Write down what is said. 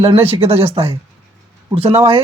लढण्याची शक्यता जास्त आहे. पुढचं नाव आहे.